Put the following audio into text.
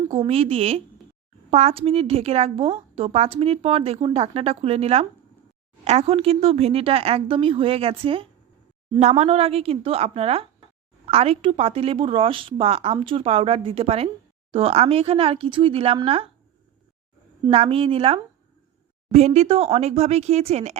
কমিয়ে দিয়ে 5 মিনিট ঢেকে রাখবো। তো 5 মিনিট পর দেখুন ঢাকনাটা খুলে নিলাম। এখন কিন্তু ভেন্ডিটা একদমই হয়ে গেছে। নামানোর আগে কিন্তু আপনারা আরেকটু পাতিলেবুর রস বা আমচুর পাউডার দিতে পারেন। তো আমি এখানে আর কিছুই দিলাম না, নামিয়ে নিলাম। ভেন্ডি তো অনেকভাবেই খেয়েছেন।